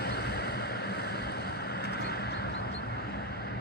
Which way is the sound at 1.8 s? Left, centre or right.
Left.